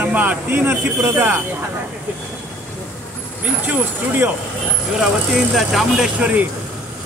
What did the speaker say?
ನಮ್ಮ ಟಿ ನರಸೀಪುರದ ಮಿಂಚು ಸ್ಟುಡಿಯೋ ಇವರ ವತಿಯಿಂದ ಚಾಮುಂಡೇಶ್ವರಿ.